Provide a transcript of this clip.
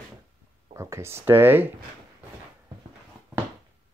Okay, stay.